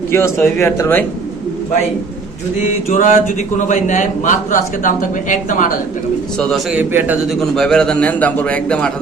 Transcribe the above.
কি অবস্থা এই পেয়ারটার ভাই? ভাই যদি জোড়া যদি কোনো ভাই নেয়, মাত্র আজকে দাম থাকবে একদম 8,000 টাকা ভাই। সো দর্শক, এই পেয়ারটা যদি কোনো ভাই বেড়াদার নেন, দাম পড়বে একদম 8,000।